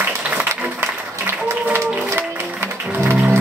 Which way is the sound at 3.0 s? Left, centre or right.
Right.